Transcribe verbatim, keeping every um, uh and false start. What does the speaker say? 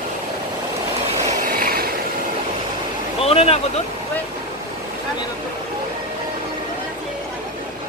Mauna na ako doon. Wait.